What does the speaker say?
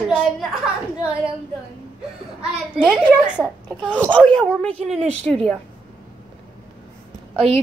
I'm done. I'm done. Didn't Jacksepticeye? Oh yeah, we're making a new studio. Oh, you.